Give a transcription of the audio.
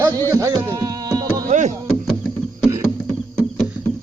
ফেসবুকে ছাইড়া দে।